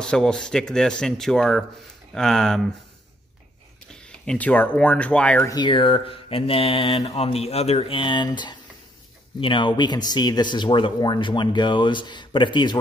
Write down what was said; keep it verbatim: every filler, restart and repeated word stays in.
So we'll stick this into our, um, into our orange wire here, and then on the other end, you know, we can see this is where the orange one goes, but if these were